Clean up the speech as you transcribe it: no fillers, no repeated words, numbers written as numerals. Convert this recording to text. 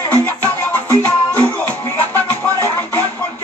Ella sale a vacilar. Duro. Mi gata no para de janguear porque.